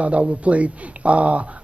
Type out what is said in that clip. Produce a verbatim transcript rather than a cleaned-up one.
That will play uh,